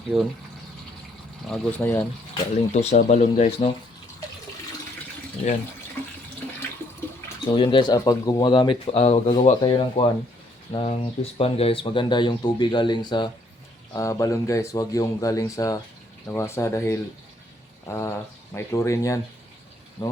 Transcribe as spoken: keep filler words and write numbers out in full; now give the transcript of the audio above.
Yun. Maagos na yan. Galing to sa balon guys, no? Ayan. So yun guys, ah, pag gumagamit, ah, gagawa kayo ng kuan ng fish pan guys, maganda yung tubig galing sa ah, balon guys, wag yung galing sa nawasa dahil ah, may chlorine yan. No?